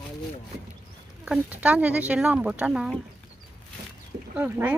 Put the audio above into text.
Con trán thì chỉ lo một trán nó.